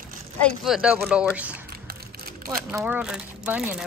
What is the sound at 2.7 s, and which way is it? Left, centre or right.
Speech, centre.